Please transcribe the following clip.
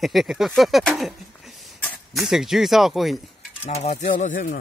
Ni sek ju sa ko hi. Na va zeo lo them no.